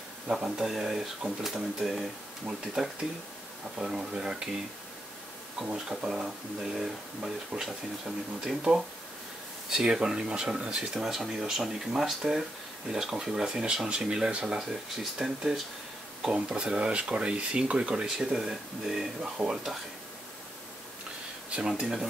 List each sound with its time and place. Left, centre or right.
0.3 s speech: centre
5.6 s speech: centre
8.5 s speech: centre
12.9 s speech: centre
14.6 s speech: centre
16.3 s speech: right
18.0 s speech: centre
21.5 s speech: right